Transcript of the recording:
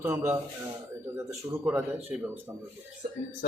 আমরা এটা যাতে শুরু করা যায় সেই ব্যবস্থা আমরা করছি।